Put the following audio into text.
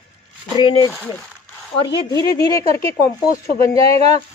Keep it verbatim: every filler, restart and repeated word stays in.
Drainage में, और ये धीरे धीरे करके कॉम्पोस्ट बन जाएगा।